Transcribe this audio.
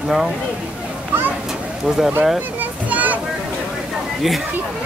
No? Was that bad? Yeah.